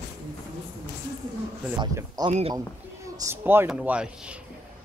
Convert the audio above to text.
I'm gonna Spider-Man.